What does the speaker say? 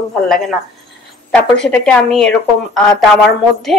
ভালো লাগে না। তারপর সেটাকে আমি এরকম তাওয়ার মধ্যে।